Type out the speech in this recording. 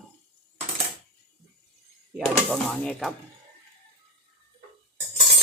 ഈ അടുപ്പങ്ങ് വാങ്ങിയേക്കാം.